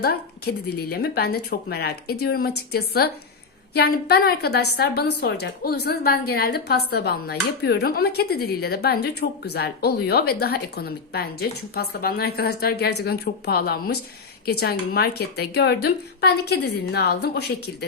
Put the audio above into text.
Da kedi diliyle mi? Ben de çok merak ediyorum açıkçası. Yani ben arkadaşlar, bana soracak olursanız ben genelde pasta banla yapıyorum ama kedi diliyle de bence çok güzel oluyor ve daha ekonomik bence. Çünkü pasta banla arkadaşlar gerçekten çok pahalanmış. Geçen gün markette gördüm. Ben de kedi dilini aldım o şekilde.